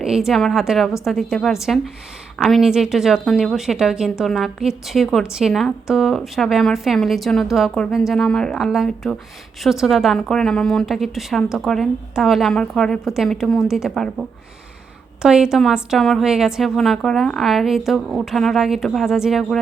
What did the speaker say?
এই যে আমার হাতের অবস্থা দেখতে পারছেন, আমি নিজে একটু যত্ন নেব সেটাও কিন্তু না, কিচ্ছুই করছি না। তো সবাই আমার ফ্যামিলির জন্য দোয়া করবেন যেন আমার আল্লাহ একটু সুস্থতা দান করেন, আমার মনটাকে একটু শান্ত করেন, তাহলে আমার ঘরের প্রতি আমি একটু মন দিতে পারবো। তো এই তো মাছটা আমার হয়ে গেছে ভুনা করা। আর এই তো উঠানোর আগে একটু ভাজা জিরা গুঁড়া।